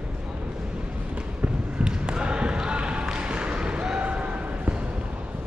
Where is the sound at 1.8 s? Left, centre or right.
Right.